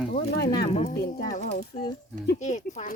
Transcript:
โอ้ยลอยน้ำบ่เป็นจ้าเว้าซื่อ เด็กฝัน